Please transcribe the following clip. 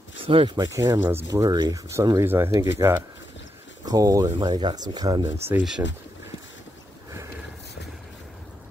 Sorry if my camera's blurry. For some reason, I think it got cold and might have got some condensation.